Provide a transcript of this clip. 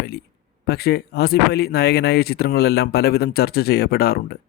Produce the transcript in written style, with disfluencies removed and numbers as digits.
അലി. പക്ഷേ ആസിഫ് അലി നായകനായ ചിത്രങ്ങളെല്ലാം പലവിധം ചർച്ച ചെയ്യപ്പെടാറുണ്ട്.